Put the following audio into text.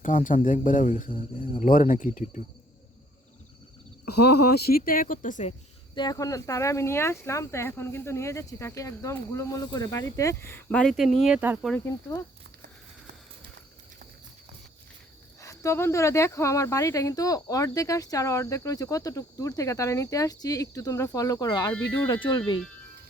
কান চান দিয়ে একবারে হয়ে গেছে, লড়ে নাকি একটু একটু। হ হ, শীতে করতেছে। তো এখন তারা আমি নিয়ে আসলাম, তো এখন কিন্তু নিয়ে যাচ্ছি তাকে একদম গুলোমুলো করে বাড়িতে বাড়িতে নিয়ে তারপরে কিন্তু। তো বন্ধুরা দেখো আমার বাড়িটা কিন্তু অর্ধেক আসছে আর অর্ধেক রয়েছে, কতটুকু দূর থেকে তারা নিতে আসছি একটু তোমরা ফলো করো, আর ভিডিওটা চলবেই।